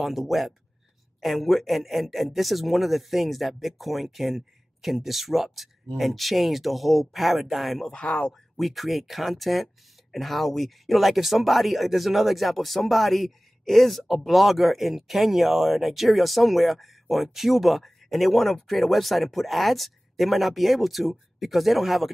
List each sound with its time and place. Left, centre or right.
0.0 s speech: centre
7.9 s speech: left
8.3 s speech: centre